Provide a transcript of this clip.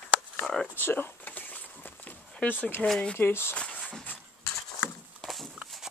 Alright, so here's the carrying case.